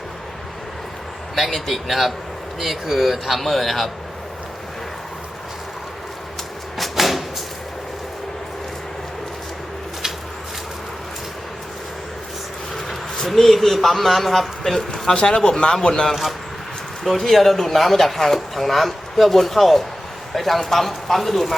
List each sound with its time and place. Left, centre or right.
1.4 s speech: centre
6.7 s a sound: centre
12.7 s speech: centre
17.0 s speech: centre